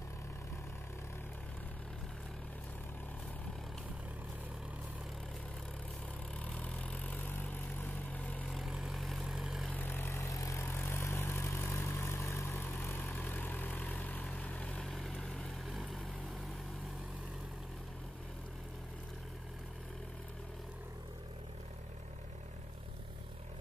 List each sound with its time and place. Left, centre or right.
6.4 s vehicle: centre
8.5 s vehicle: centre
9.7 s vehicle: left
14.8 s vehicle: centre